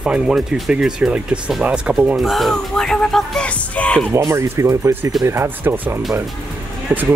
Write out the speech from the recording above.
Find one or two figures here, like just the last couple ones. Oh, what about this thing? Because Walmart used to be the only place they'd have still some, but looks like we